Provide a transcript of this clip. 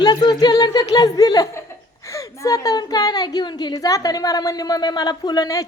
उचललं आणि त्यातलंच दिलं. स्वतःहून काय नाही घेऊन गेली. जाताना मला म्हणली, मम्मी, मला फुलं न्यायची.